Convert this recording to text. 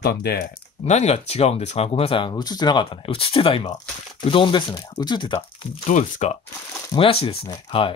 たんで、何が違うんですか？ごめんなさい。映ってなかったね。映ってた、今。うどんですね。映ってた。どうですか？もやしですね。はい。